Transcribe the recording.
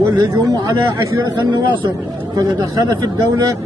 والهجوم على عشيرة النواصب، فتدخلت الدولة.